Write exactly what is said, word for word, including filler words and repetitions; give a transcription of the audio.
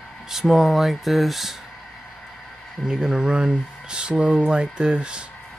Small like this, and you're gonna run slow like this.